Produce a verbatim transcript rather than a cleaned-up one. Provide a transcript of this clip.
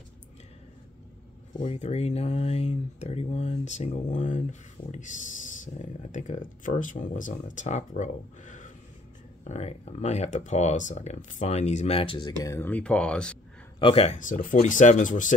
forty-three, nine, thirty-one, single one, forty-six. I think the first one was on the top row. All right, I might have to pause so I can find these matches again. Let me pause. Okay, so the forty-sevens were sitting.